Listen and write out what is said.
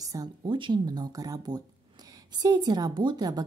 Писал очень много работ. Все эти работы.